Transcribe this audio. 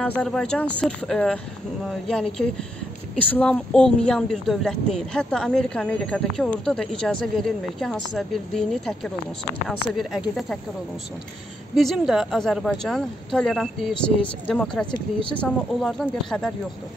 Azərbaycan sırf yəni ki, İslam olmayan bir dövlət deyil. Hətta Amerikadakı orada da icazə verilmir ki, hansısa bir dini təhqir olunsun, hansısa bir əqidə təhqir olunsun. Bizim də Azərbaycan tolerant deyirsiniz, demokratik deyirsiniz, amma onlardan bir xəbər yoxdur.